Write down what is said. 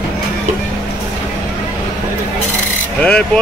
এই।